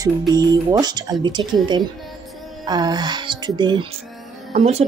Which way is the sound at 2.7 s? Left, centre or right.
Centre.